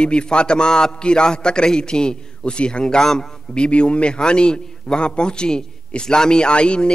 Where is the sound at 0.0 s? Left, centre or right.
Centre.